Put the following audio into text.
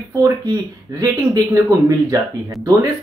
4 की रेटिंग देखने को मिल जाती है। दोनों।